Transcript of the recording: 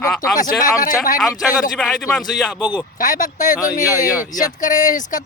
बघतो कसं बाजार आहे, बाहेर निघतंय आमच्या घरची बी आहे ती बघतो. माणसं, या बघू. काय बघताय तुम्ही? हा, या, या, या. शेतकरी हिसका.